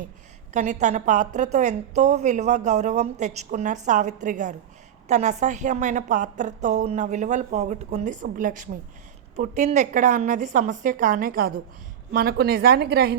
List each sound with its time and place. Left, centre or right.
0.5 s a woman's voice: right